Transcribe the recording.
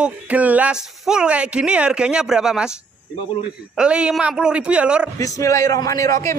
Gelas full kayak gini harganya berapa, Mas? 50.000. 50.000 ya, Lur. Bismillahirrahmanirrahim.